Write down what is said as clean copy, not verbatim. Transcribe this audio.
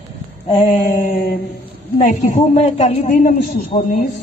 Να ευχηθούμε καλή δύναμη στους γονείς.